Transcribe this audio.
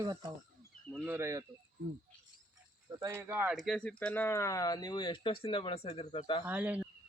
ಗೊತ್ತಾವು. 350. ತಾತ, ಈಗ ಅಡಿಕೆ ಸಿಪ್ಪೆನ ನೀವು ಎಷ್ಟು ವರ್ಷದಿಂದ ಬಳಸ್ತಾ ಇದ್ದೀರಿ ತಾತ? ಹಾಲೆ.